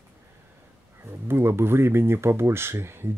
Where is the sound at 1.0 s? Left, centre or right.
Right.